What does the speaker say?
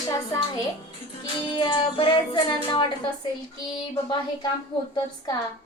असं आहे की बऱ्याच जणांना वाटत असेल की बाबा हे काम होतच का?